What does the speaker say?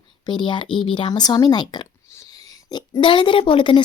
Periyar EV Ramaswamy Naicker. ദളിതരെ പോലെ തന്നെ.